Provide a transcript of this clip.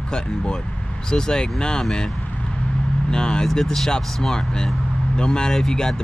Cutting board. So it's like, nah, man. Nah, it's good to shop smart, man. Don't matter if you got the